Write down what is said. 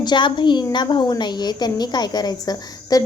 ज्या बहिणींना भाऊ नाही आहे त्यांनी काय करायचं? तर